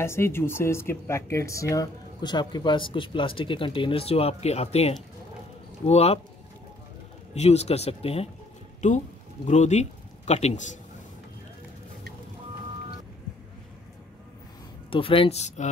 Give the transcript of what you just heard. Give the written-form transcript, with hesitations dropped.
ऐसे ही जूसेस के पैकेट्स या कुछ आपके पास कुछ प्लास्टिक के कंटेनर्स जो आपके आते हैं वो आप यूज़ कर सकते हैं to grow the cuttings. तो फ्रेंड्स,